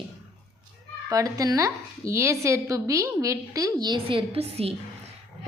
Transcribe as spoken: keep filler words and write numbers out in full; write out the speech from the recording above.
இப்போ அடுத்து என்ன? ஏ சேர்ப்பு பி வெட்டு ஏ சேர்ப்பு சி.